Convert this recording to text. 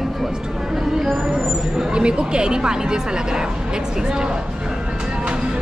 First. ये मेरे को कैरी पानी जैसा लग रहा है। Let's taste it.